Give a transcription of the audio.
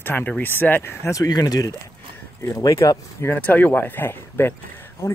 Time to reset. That's what you're going to do today. You're going to wake up. You're going to tell your wife, hey, babe, I want to